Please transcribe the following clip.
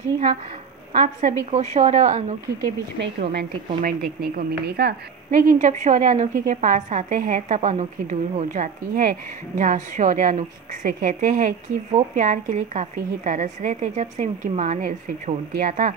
जी हाँ, आप सभी को शौर्य और अनोखी के बीच में एक रोमांटिक मोमेंट देखने को मिलेगा। लेकिन जब शौर्य अनोखी के पास आते हैं तब अनोखी दूर हो जाती है। जहाँ शौर्य अनोखी से कहते हैं कि वो प्यार के लिए काफ़ी ही तरस रहे थे जब से उनकी माँ ने उसे छोड़ दिया था।